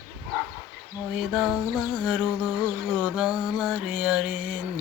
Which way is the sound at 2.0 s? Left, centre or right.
Centre.